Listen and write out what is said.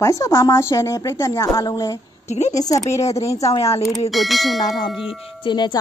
Voice of Burma Channel ပရိသတ်များအားလုံးလည်းဒီကနေ့တင်ဆက်ပေးတဲ့သတင်းကြောင်းရာလေးတွေကိုကြည့်ရှုနားထောင်ပြီးကျေနပ်ကြ